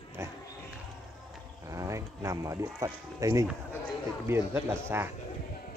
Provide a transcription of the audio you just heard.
Đây. Đấy, nằm ở địa phận Tây Ninh, Tịnh Biên rất là xa.